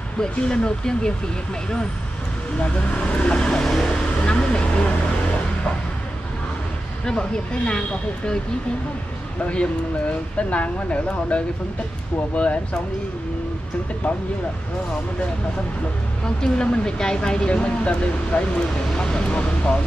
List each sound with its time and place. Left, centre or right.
0.2 s speech: centre
2.6 s speech: left
3.6 s speech: centre
4.2 s speech: left
7.1 s speech: left
10.5 s speech: left
16.3 s speech: centre
17.5 s speech: left